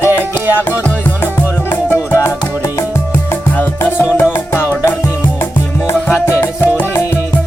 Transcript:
গিয়া গো দুইজন করমু ঘোরাঘুরি, আলতা সোনো পাউডার দিমু দিমু হাতের ছুরি।